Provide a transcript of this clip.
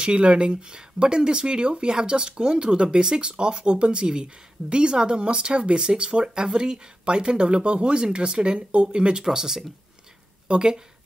Machine learning. But in this video, we have just gone through the basics of OpenCV. These are the must-have basics for every Python developer who is interested in image processing. Okay.